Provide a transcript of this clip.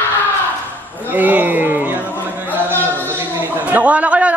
Eh. Nakuha na kayo.